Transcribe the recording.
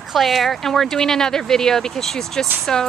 Claire, and we're doing another video because she's just so